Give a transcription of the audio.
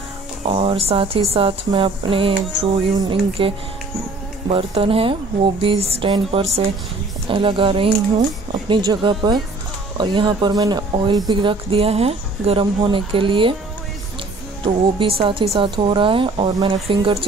और साथ ही साथ मैं अपने जो इवनिंग के बर्तन हैं वो भी स्टैंड पर से लगा रही हूँ अपनी जगह पर। और यहाँ पर मैंने ऑयल भी रख दिया है गरम होने के लिए, तो वो भी साथ ही साथ हो रहा है। और मैंने फिंगर